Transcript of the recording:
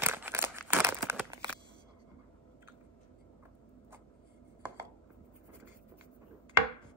(no speech)